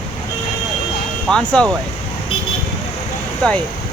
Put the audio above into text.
500 है।